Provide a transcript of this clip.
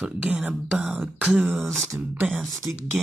Forget about clues to investigate.